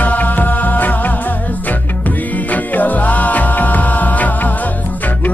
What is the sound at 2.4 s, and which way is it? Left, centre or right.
Music, left.